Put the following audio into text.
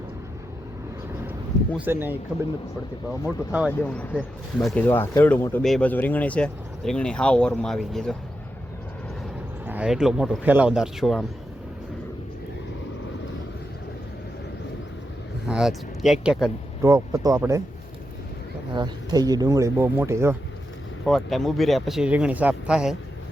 હું છે ને એ ખબર નથી પડતી, પણ મોટું થવા દેવાનું છે. બાકી જો આ કેવડું મોટું, બે બાજુ રીંગણી છે, રીંગણી હાવ ઓરમાં આવી ગઈ. જો હા, એટલું મોટું ફેલાવદાર છું આમ. હા, ક્યાંક ક્યાંક જ ડ્રોપ હતો આપણે. હા, થઈ ગઈ ડુંગળી બહુ મોટી. જો થોડાક ટાઈમ ઊભી રહ્યા પછી રીંગણી સાફ થાય.